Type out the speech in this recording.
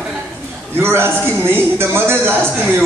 You were asking me? The mother's asking me.